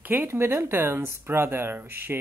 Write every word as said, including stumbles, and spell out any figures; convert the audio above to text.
Kate Middleton's brother,